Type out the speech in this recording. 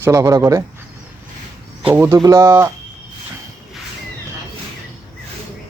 চলাফেরা করে কবুতরগুলা।